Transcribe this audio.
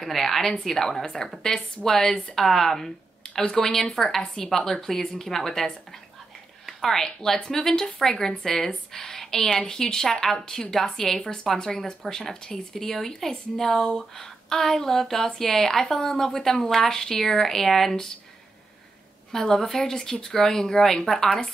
In the day. I didn't see that when I was there, but this was, I was going in for Essie Butler Please and came out with this, and I love it. All right, let's move into fragrances, and huge shout out to Dossier for sponsoring this portion of today's video. You guys know I love Dossier. I fell in love with them last year, and my love affair just keeps growing and growing. But honestly,